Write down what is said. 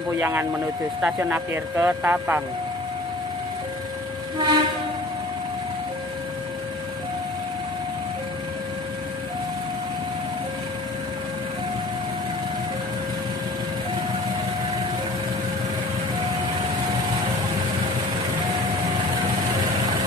Lempuyangan menuju stasiun akhir Ketapang.